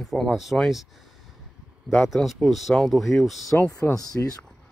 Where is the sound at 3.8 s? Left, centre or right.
Left.